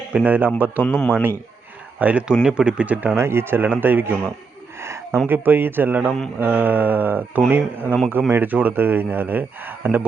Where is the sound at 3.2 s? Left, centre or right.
Right.